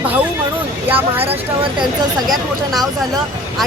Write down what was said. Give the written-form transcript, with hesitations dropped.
भाऊ म्हणून या महाराष्ट्रावर त्यांचं सगळ्यात मोठं नाव झालं.